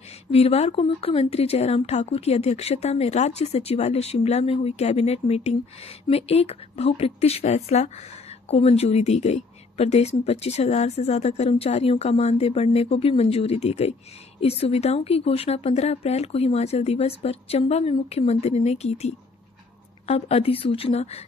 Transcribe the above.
वीरवार को मुख्यमंत्री जयराम ठाकुर की अध्यक्षता में राज्य सचिवालय शिमला में हुई कैबिनेट मीटिंग में एक बहुप्रतीक्षित फैसला को मंजूरी दी गई। प्रदेश में 25,000 से ज्यादा कर्मचारियों का मानदेय बढ़ने को भी मंजूरी दी गई। इस सुविधाओं की घोषणा 15 अप्रैल को हिमाचल दिवस पर चंबा में मुख्यमंत्री ने की थी। अब अधिसूचना।